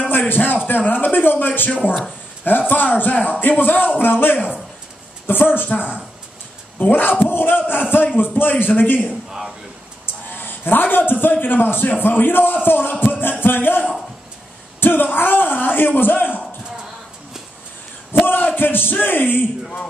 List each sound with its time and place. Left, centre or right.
0.3 s a man's voice: left
2.7 s a man's voice: left
10.3 s a man's voice: left
13.0 s music: left
14.8 s a man's voice: left
18.1 s a sound: left
18.6 s a man's voice: left